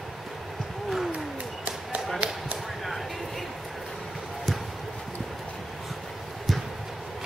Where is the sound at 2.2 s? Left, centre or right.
Right.